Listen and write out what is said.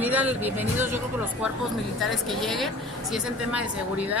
Bienvenidos, yo creo que los cuerpos militares que lleguen, si es en tema de seguridad.